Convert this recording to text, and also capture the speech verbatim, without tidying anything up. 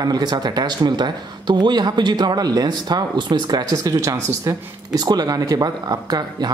Panel के साथ attached मिलता है। तो वो यहाँ पे जितना बड़ा लेंस था उसमें स्क्रैचेस के जो चांसेस थे, इसको लगाने के बाद आपका यहाँ।